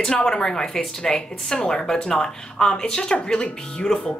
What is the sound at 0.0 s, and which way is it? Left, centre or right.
A woman's voice, centre.